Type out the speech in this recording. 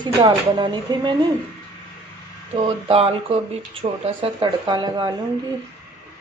दाल बनानी थी मैंने, तो दाल को भी छोटा सा तड़का लगा लूँगी।